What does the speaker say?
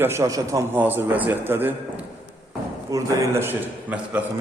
Yaşayışa tam hazır vəziyyətdədir. Burada yerləşir mətbəximiz.